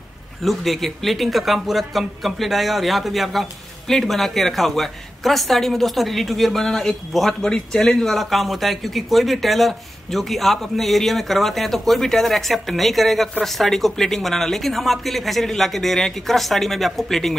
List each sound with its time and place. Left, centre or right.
0.4 s speech: centre